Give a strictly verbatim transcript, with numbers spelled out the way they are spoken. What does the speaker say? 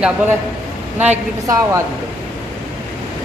Tidak boleh naik di pesawat gitu.